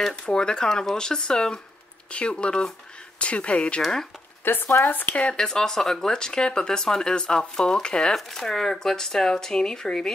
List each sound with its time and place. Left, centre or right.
0.1 s speech: centre
3.8 s speech: centre
4.5 s speech: left
4.8 s speech: left
5.3 s speech: centre